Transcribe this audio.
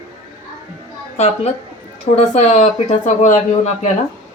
तर आपलं थोडंसं पिठाचा गोळा घेऊन आपल्याला.